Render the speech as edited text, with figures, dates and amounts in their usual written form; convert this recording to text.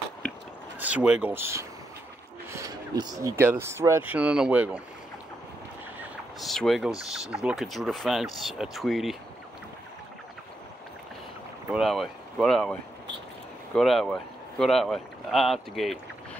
Swiggles. You got a stretch and then a wiggle. Swiggles is looking through the fence at Tweety. Go that way. Go that way. Go that way. Go that way. Out the gate.